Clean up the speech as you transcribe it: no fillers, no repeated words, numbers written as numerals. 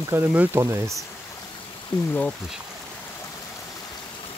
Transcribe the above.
Keine Mülltonne ist. Unglaublich.